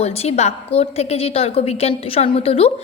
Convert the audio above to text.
বলছি বাক্য থেকে যে তর্কবিজ্ঞান সম্মত রূপ।